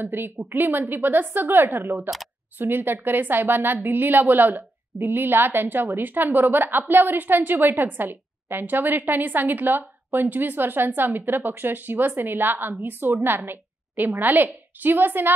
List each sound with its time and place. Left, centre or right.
0.0 s a woman's voice: right